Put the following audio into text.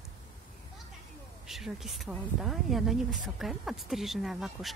Широкий ствол, да, и оно невысокое, обстриженное в макушке.